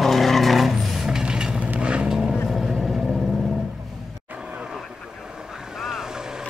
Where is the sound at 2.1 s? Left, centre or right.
Centre.